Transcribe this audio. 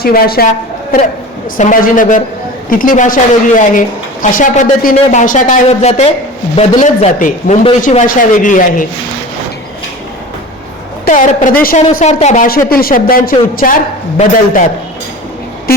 भाषा, तर संभाजीनगर तिथली भाषा वेगळी आहे. अशा पद्धतीने भाषा काय होत जाते? बदलत जाते. मुंबईची भाषा वेगळी आहे. तर प्रदेशानुसार त्या भाषेतील शब्दांचे उच्चार बदलतात.